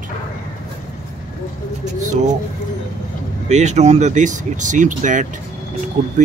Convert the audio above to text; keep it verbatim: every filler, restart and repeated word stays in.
So based on the this, it seems that it could be.